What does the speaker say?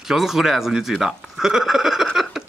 就是后来是你最大。